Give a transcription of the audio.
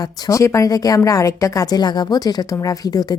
সেই পানিটাকে আমরা আরেকটা কাজে লাগাবো, যেটা তোমরা ভিডিওতে।